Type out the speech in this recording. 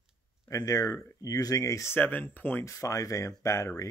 And they're using a 7.5 amp battery.